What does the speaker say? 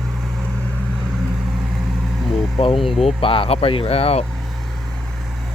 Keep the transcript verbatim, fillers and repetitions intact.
หมูปงหมูป่าเข้าไปอีกแล้ว